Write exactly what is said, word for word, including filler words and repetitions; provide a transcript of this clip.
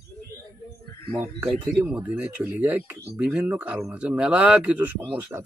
মক্কায় থেকে মদিনায় চলে যায়। বিভিন্ন কারণ আছে, মেলা কিছু সমস্যা।